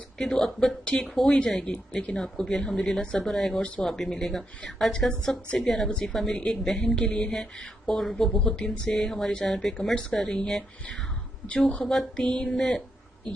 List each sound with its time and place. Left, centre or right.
0.2 s speech: centre
0.8 s a woman's voice: centre
11.8 s speech: centre
12.3 s speech: centre